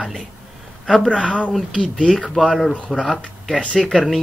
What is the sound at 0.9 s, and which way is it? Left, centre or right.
Speech, centre.